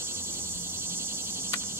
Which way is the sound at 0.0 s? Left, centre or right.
Right.